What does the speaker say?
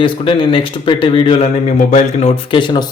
చేసుకుంటే నేను నెక్స్ట్ పెట్టే వీడియోలన్నీ మీ మొబైల్కి నోటిఫికేషన్ వస్తుంది.